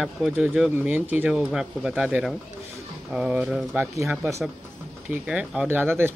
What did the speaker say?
आपको जो जो मेन चीज़ है वो मैं आपको बता दे रहा हूँ, और बाकी यहाँ पर सब ठीक है। और ज़्यादातर इसमें।